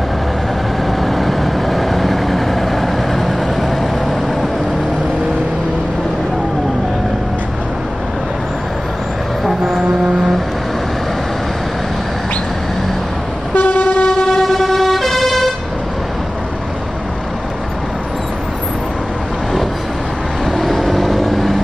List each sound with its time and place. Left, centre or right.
0.8 s vehicle: centre
13.6 s toot: left
14.1 s train: left
14.4 s vehicle: centre
20.5 s vehicle: centre